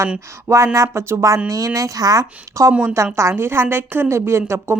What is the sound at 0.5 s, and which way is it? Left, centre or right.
Speech, right.